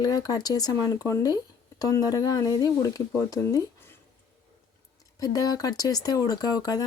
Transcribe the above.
Cut చేసామనుకోండి తొందరగా అనేది ఉడికిపోతుంది. పెద్దగా కట్ చేస్తే ఉడకవు కదా.